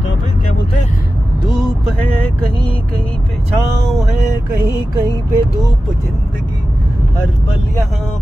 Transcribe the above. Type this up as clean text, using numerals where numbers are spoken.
कहाँ पे क्या बोलते हैं, धूप है कहीं कहीं पे, छाँव है कहीं कहीं पे, धूप जिंदगी हर पल यहाँ।